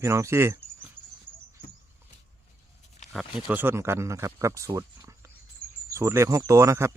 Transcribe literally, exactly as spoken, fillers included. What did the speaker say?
พี่น้องที่ ครับนี่ตัวชนกันนะครับกับสูตร สูตรเลขหกตัวนะครับ